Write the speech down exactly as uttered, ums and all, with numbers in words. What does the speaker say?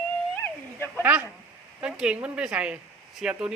จะคน ฮะ กางเกงมันไปใส่เสียตัวนี้.